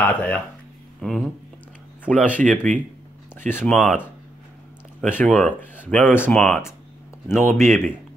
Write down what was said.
Daughter, yeah. Full of shapey. She smart. Where she works. Very smart. No baby.